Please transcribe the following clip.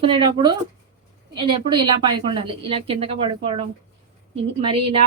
కునేటప్పుడు ఇది ఎప్పుడు ఇలా పైకి ఉండాలి, ఇలా కిందకి పడిపోవడం, మరి ఇలా.